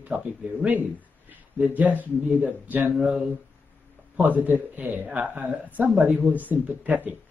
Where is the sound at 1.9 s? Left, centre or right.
Right.